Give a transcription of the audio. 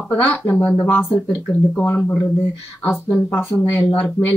அப்பதான் நம்ம அந்த வாசல் பெருக்கிறது, கோலம் போடுறது, ஹஸ்பண்ட் பசங்க எல்லாருக்குமே.